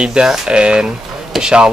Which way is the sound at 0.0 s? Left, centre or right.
Right.